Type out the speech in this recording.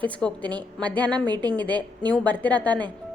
ಆಫೀಸ್ಗೆ ಹೋಗ್ತೀನಿ, ಮಧ್ಯಾಹ್ನ ಮೀಟಿಂಗ್ ಇದೆ, ನೀವು ಬರ್ತೀರಾ ತಾನೇ?